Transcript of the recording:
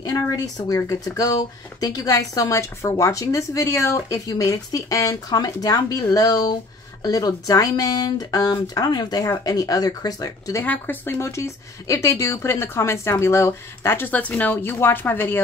In already, so we're good to go. Thank you guys so much for watching this video. If you made it to the end, comment down below a little diamond. I don't know if they have any other crystal. Do they have crystal emojis? If they do, put it in the comments down below. That just lets me know you watch my video.